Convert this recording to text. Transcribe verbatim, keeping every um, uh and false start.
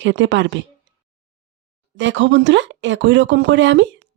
খেতে পারবে। দেখো বন্ধুরা, একই রকম করে আমি।